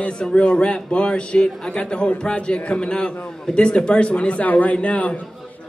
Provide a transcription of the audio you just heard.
Some real rap bar shit. I got the whole project coming out, but this the first one. It's out right now.